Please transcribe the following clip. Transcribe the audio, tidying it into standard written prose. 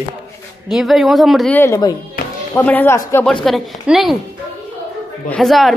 Give जो सा मर्जी ले ले भाई, और मेरे 1000 सब्सक्राइबर्स करें नहीं 1000।